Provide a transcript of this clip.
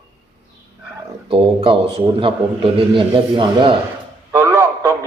โต90ครับผมตัวเนียนๆได้อพี่น้องเด้อ ตัวร่องตัว